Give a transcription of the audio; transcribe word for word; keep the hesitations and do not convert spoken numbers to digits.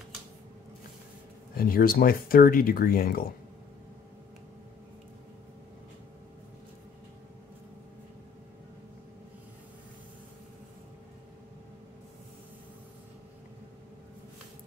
And here's my thirty degree angle.